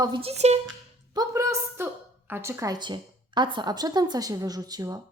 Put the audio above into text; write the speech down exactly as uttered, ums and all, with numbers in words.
O, widzicie? Po prostu... A czekajcie. A co? A przedtem co się wyrzuciło?